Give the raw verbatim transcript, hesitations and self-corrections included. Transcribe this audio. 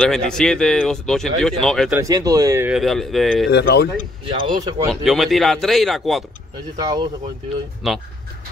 trescientos veintisiete, doscientos ochenta y ocho, no, el trescientos de, de, de, de Raúl. Y a doce cuarenta y dos. Yo metí la tres y la cuatro. Ese estaba a doce cuarenta y dos. No.